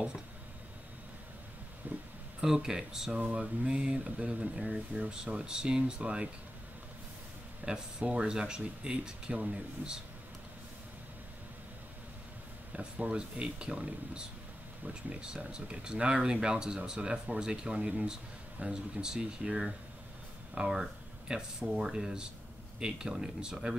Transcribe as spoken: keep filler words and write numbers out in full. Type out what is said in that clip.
Okay, so I've made a bit of an error here. So it seems like F four is actually eight kilonewtons. F four was eight kilonewtons, which makes sense. Okay, because now everything balances out. So the F four was eight kilonewtons, and as we can see here, our F four is eight kilonewtons. So every